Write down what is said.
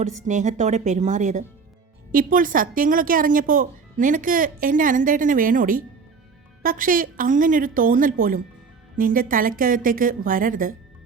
സ്നേഹത്തോടെ പെരുമാറിയത്. ഇപ്പോൾ സത്യങ്ങളൊക്കെ അറിഞ്ഞപ്പോൾ നിനക്ക് എന്റെ അനന്തേട്ടനെ വേണോടി? പക്ഷേ അങ്ങനൊരു തോന്നൽ പോലും നിന്റെ തലക്കകത്തേക്ക് വരരുത്.